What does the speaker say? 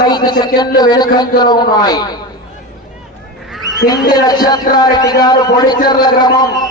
5 సెకండ్లు వెనుకంజలో ఉన్నాయి. కింది నక్షత్రారెడ్డి గారు, పొడిచెర్ల గ్రామం,